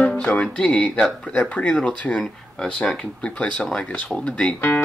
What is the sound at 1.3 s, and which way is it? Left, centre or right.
Speech, left.